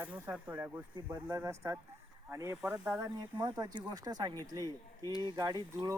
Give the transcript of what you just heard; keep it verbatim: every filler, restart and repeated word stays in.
त्यानुसार थोड्या गोष्टी बदलत असतात. आणि परत दादांनी एक महत्त्वाची गोष्ट सांगितली की गाडी जुळव.